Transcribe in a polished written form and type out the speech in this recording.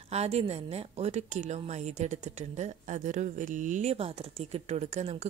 ആദ്യം തന്നെ 1 കിലോ മൈദ എടുത്തിട്ടുണ്ട്. അതൊരു വലിയ പാത്രത്തേക്ക് ഇട്ട് കൊടുക്കുക. നമുക്ക്